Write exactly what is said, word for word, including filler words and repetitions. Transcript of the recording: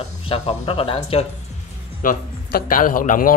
Sản phẩm rất là đáng chơi. Rồi, tất cả là hoạt động ngon.